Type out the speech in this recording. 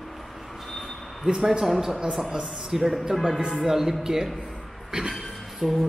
This might sound stereotypical, but this is a lip care. So